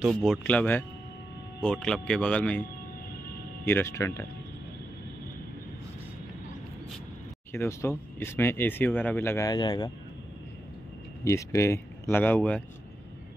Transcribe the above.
तो boat club है, boat club के बगल में ही ये रेस्टोरेंट है। देखिए दोस्तों, इसमें एसी वगैरह भी लगाया जाएगा, ये इस पर लगा हुआ है।